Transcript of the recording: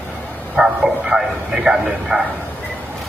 ความปลอดภัยในการเดินทาง